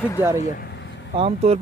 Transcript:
जा रही है। आमतौर।